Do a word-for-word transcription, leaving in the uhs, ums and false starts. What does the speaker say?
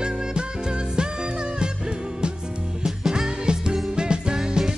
Louis back to Saint Louis blues, and it's blue as I can.